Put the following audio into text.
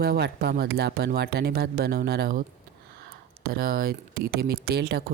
वाटपामधला आपण वाटाणे भात बनवणार आहोत. तर इथे मी तेल टाकून.